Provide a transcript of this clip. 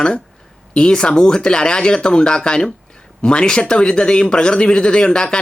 ഈ സമൂഹത്തിൽ അരാജകത്വം ഉണ്ടാക്കാനും മനുഷ്യത്വ വിരുദ്ധതയും പ്രകൃതി വിരുദ്ധതയും ഉണ്ടാക്കാൻ.